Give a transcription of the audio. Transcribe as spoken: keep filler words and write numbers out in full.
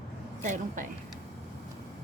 ใส่ลงไป